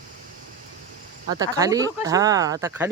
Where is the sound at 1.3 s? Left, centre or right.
Centre.